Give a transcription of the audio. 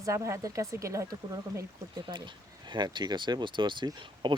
যা ভাইয়াদের কাছে গেলে হয়তো কোনো রকম হেল্প করতে পারে। হ্যাঁ, ঠিক আছে, বুঝতে পারছি। অবশ্যই।